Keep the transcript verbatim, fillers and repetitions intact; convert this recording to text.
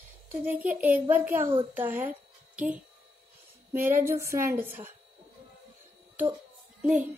तो देखिए, एक बार क्या होता है कि मेरा जो फ्रेंड था, तो नहीं।